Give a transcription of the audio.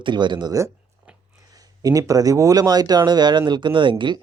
വരുന്നത്. ഇനി പ്രതികൂലമായിട്ടാണ് വ്യാഴം നിൽക്കുന്നതെങ്കിൽ.